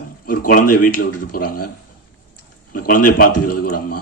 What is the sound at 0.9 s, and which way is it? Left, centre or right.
Speech, left.